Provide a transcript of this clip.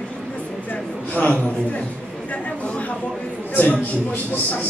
Hallelujah. Thank you, Jesus.